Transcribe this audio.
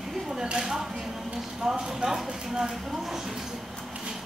Gribule, lai apvieno mūsu baltu tautas un arī prūšus.